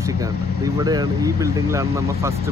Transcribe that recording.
ഇവിടെയാണ്, ഈ ബിൽഡിങ്ങിലാണ് നമ്മൾ ഫസ്റ്റ്.